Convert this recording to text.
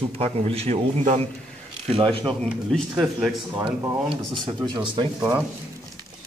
Packen. Will ich hier oben dann vielleicht noch einen Lichtreflex reinbauen? Das ist ja durchaus denkbar.